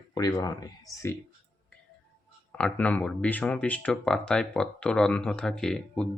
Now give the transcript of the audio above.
পরিবহনে, সি। 8 নম্বর, বিষমপৃষ্ঠ পাতায় পত্ররন্ধ্র থাকে।